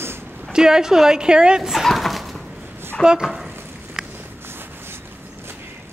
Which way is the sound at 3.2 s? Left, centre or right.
Centre.